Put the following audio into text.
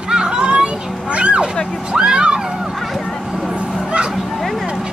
Ahoj!